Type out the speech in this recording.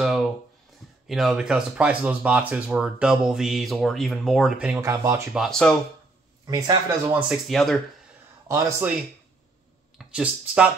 So, you know, because the price of those boxes were double these or even more depending what kind of box you bought. So, I mean, it's half a dozen one, six the other. Honestly, just stop.